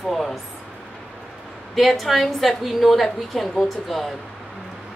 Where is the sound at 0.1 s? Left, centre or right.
Centre.